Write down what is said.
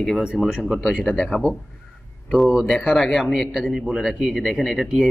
কীভাবে সিমুলেশন করতে হয় সেটা দেখাবো। তো দেখার আগে আমি একটা জিনিস বলে রাখি, যে দেখেন এটা টিআই।